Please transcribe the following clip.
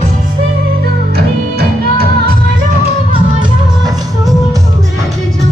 सिंदूरी गालों वाला सूरज।